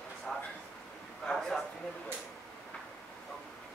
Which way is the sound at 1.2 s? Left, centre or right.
Centre.